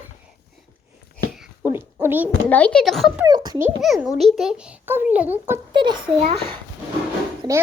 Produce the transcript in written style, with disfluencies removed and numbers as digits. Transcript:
우리 너희들도 커플룩하니? 응, 우리들 커플룩은 꽃드레스야. 그래.